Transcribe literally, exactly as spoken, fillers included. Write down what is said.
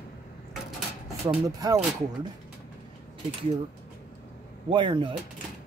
From the power cord, take your wire nut.